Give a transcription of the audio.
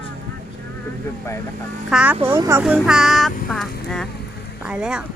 ขึ้นไปนะครับ ครับผมขอบคุณครับป่ะนะ ไปแล้ว